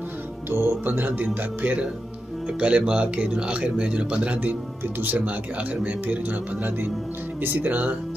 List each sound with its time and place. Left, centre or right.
0.5 s speech: right
2.4 s speech: right